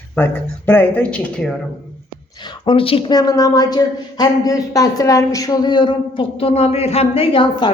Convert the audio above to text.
Bak burayı da çekiyorum. Onu çekmemin amacı hem göğüs pensi vermiş oluyorum, potton alıyor hem de yan.